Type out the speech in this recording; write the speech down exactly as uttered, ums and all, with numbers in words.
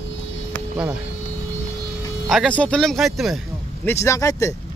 Mana. Aka, sotildimi, qaytdimi? Nechidan qaytdi?